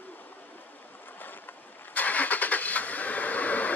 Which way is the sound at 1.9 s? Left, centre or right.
Left.